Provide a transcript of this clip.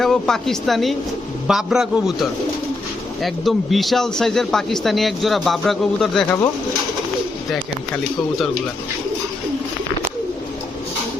দেখাবো পাকিস্তানি বাবরা কবুতর, একদম বিশাল সাইজের পাকিস্তানি এক জোড়া বাবরা কবুতর দেখাবো। দেখেন খালি কবুতরগুলা।